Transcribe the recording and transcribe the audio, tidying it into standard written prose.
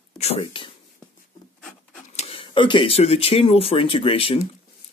Trig. Okay, so the chain rule for integration.